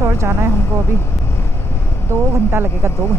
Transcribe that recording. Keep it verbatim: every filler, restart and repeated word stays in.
और जाना है हमको अभी, दो घंटा लगेगा, दो घंटा।